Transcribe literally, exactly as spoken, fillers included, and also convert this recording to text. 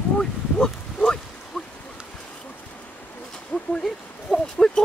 Ui, ui, ui, ui, ui, ui, ui, ui.